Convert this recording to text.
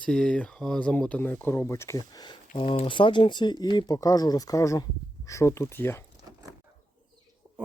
Цієї замотаної коробочки саджанці і покажу, розкажу, що тут є.